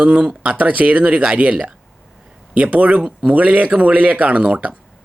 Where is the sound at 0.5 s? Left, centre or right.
Right.